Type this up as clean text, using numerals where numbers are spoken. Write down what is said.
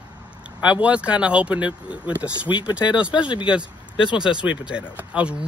I was kind of hoping it with the sweet potato, especially because this one says sweet potato. I was